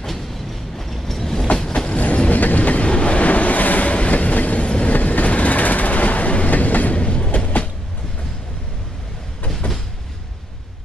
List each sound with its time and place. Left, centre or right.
0.7 s train: centre
1.9 s train: left
7.0 s train: left
7.2 s vehicle: left
9.6 s vehicle: left